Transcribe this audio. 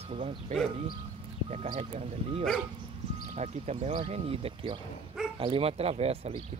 Basculante bem ali, já carregando ali, ó. Aqui também é uma avenida aqui, ó. Ali uma travessa ali que